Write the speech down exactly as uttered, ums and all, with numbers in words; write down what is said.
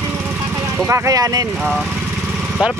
Kung kakayanin. Oo. Pero